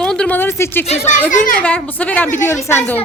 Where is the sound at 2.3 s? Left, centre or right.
Left.